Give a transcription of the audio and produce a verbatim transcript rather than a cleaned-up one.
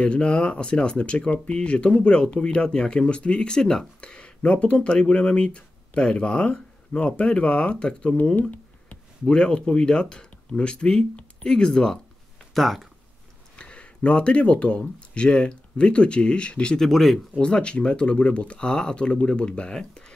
Jedna asi nás nepřekvapí, že tomu bude odpovídat nějaké množství x jedna. No a potom tady budeme mít P dva, no a P dva tak tomu bude odpovídat množství x dva. Tak. No a teď jde o to, že vy totiž, když si ty body označíme, tohle bude bod A a tohle bude bod B,